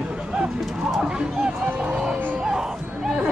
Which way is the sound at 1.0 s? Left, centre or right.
Centre.